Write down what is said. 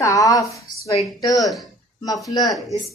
Scarf, sweater, muffler.